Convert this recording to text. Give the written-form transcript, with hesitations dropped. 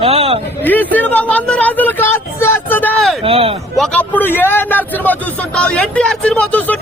ఈ సినిమా 100 రోజులు క్రాస్ చేస్తుంది. ఒకప్పుడు ఏఎన్ఆర్ సినిమా చూస్తుంటాం, ఎన్టీఆర్ సినిమా చూస్తుంటాం.